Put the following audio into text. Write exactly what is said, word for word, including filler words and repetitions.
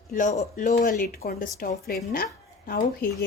Low ಲೋವಲ್ಲಿ ಇಟ್ಕೊಂಡು stove ಫ್ಲೇಮ್ನ ನಾವು ಹೀಗೆ.